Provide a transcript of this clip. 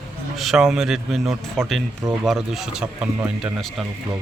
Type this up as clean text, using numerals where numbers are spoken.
Xiaomi Redmi Note 14 Pro 12/256 international global.